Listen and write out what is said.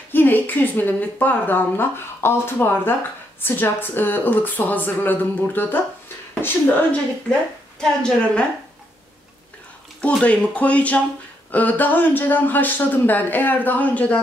Yine 200 milimlik bardağımla 6 bardak sıcak ılık su hazırladım burada da. Şimdi öncelikle tencereme buğdayımı koyacağım. Daha önceden haşladım ben. Eğer daha önceden